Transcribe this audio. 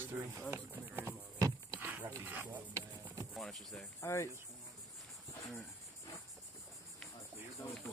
Three. One, I should say. All right.